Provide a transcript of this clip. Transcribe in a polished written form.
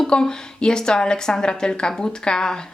Jest to Aleksandra Tylka-Budka.